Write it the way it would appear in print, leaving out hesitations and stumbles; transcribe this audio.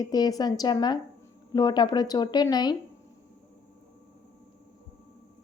તે સંચામાં લોટ આપણો ચોટે નહીં.